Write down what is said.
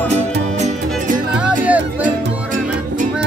Que nadie perturbe tu.